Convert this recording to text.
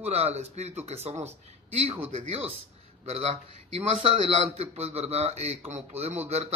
Al Espíritu que somos hijos de Dios, ¿verdad? Y más adelante, pues, ¿verdad? Como podemos ver.